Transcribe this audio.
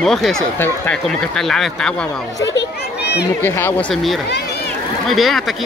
Mójese, está como que está helada esta agua, babo. Como que es agua se mira. Muy bien, hasta aquí.